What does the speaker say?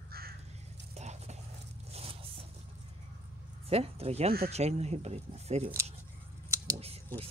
Так, зараз. Це троянда чайно-гібридна, Сережа. Ось, ось.